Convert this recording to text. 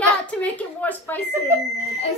Yeah, to make it more spicy.